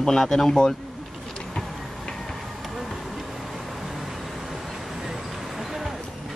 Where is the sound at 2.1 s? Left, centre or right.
Centre.